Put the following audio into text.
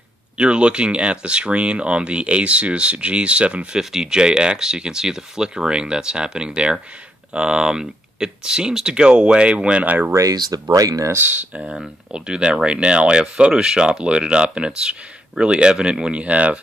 You're looking at the screen on the Asus G750JX. You can see the flickering that's happening there. It seems to go away when I raise the brightness, and we'll do that right now. I have Photoshop loaded up, and it's really evident when you have